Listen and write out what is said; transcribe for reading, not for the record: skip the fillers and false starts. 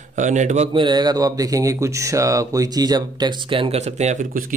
Network में रहेगा तो आप देखेंगे कुछ कोई चीज़ आप टेक्स्ट स्कैन कर सकते हैं या फिर कुछ।